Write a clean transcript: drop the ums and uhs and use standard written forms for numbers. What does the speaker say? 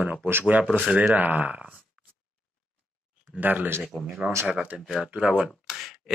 Bueno, pues voy a proceder a darles de comer. Vamos a ver la temperatura. Bueno,